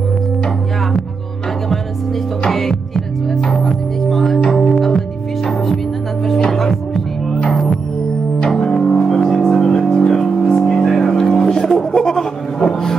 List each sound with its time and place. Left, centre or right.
2.4 s music: centre
6.5 s music: centre
8.4 s double bass: centre
8.9 s music: centre